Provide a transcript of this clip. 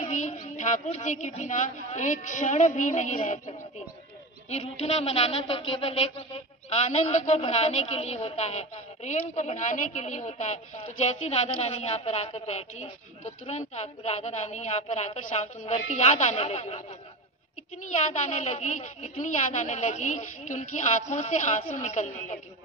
भी ठाकुर जी के बिना एक क्षण भी नहीं रह सकती। ये रूठना मनाना तो केवल एक आनंद को बढ़ाने के लिए होता है, प्रेम को बढ़ाने के लिए होता है। तो जैसी राधा रानी यहाँ पर आकर बैठी तो तुरंत राधा रानी यहाँ पर आकर श्याम सुंदर की याद आने लगी। उनको इतनी याद आने लगी, इतनी याद आने लगी कि उनकी आंखों से आंसू निकलने लगे।